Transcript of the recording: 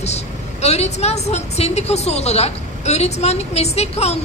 Öğretmen Sendikası olarak Öğretmenlik Meslek Kanunu